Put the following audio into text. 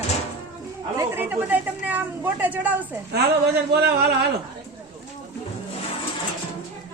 નહીંતર ઈ તો બધાય તમને આમ ગોટે ચડાવશે. હાલો, બધાને બોલાવો, હાલો હાલો.